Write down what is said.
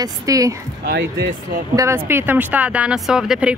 Vesti. Ajde, slobodno. Da vas pitam šta danas ovde.